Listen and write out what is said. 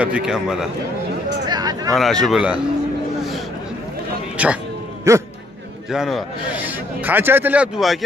Ekan mana. Mana shu bilan. Cha. Yur. Jonivor. Qancha aytilyapti bu, aka?